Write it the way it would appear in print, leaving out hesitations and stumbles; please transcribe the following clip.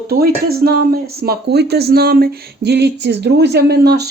Готуйте з нами, смакуйте з нами, діліться з друзями нашими.